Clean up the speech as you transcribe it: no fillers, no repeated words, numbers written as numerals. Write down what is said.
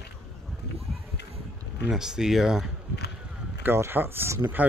And that's the guard huts.